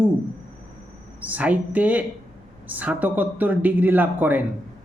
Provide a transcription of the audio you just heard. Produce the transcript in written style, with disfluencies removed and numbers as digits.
সাহিত্যে স্নাতকোত্তর ডিগ্রি লাভ করেন।